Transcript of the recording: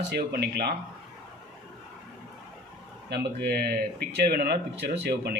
Save பண்ணிக்கலாம். நமக்கு picture வேணும்னா பிக்சரும் சேவ் பண்ணிக்கலாம்.